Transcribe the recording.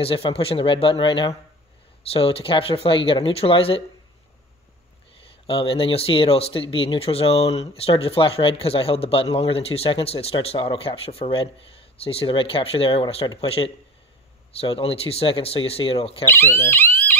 As if I'm pushing the red button right now. So to capture the flag, you got to neutralize it. And then you'll see it'll be neutral zone. It started to flash red because I held the button longer than 2 seconds. It starts to auto capture for red. So you see the red capture there when I start to push it. So only 2 seconds, so you see it'll capture it there.